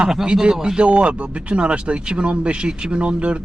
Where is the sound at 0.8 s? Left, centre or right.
Right.